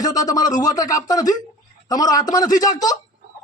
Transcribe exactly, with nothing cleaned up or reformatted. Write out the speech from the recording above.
છે તો તમારા રૂવાટા કાપતા નથી? તમારો આત્મા નથી જાગતો?